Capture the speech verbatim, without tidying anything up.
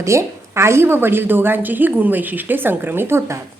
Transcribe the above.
आई व वडील दोघांचीही गुणवैशिष्ट्ये संक्रमित होतात.